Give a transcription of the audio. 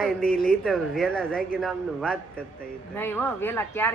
નહીં, તો વેલા જાગીને આમનું વાત કરતા એ તો. નહીં હો, વેલા ક્યારે.